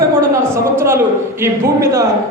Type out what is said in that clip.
33.5 సంవత్సరాలు ఈ భూమి మీద.